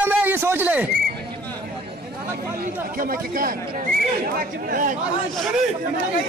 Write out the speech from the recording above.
में ये सोच ले।